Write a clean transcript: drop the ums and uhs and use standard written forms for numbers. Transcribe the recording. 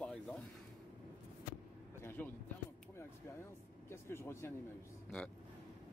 Par exemple. Parce qu'un jour, vous dites, tiens, ma première expérience, qu'est-ce que je retiens d'Emmaüs? Ouais.